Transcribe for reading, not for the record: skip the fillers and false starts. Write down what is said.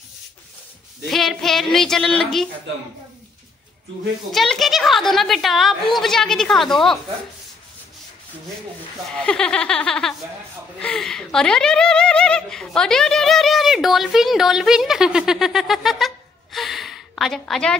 फेर नहीं चलन लगी। चूहे को चल के दिखा दो ना बेटा, मुंह बजा के दिखा दो। चूहे को गुस्सा आ गया। वह अपने अरे अरे अरे अरे अरे अरे अरे अरे अरे अरे, डॉल्फिन डॉल्फिन, आजा आजा।